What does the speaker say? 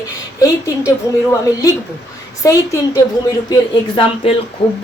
এই তিনটে ভূমিরূপ আমি লিখব। সেই তিনটে ভূমিরূপের এক্সাম্পল খুব।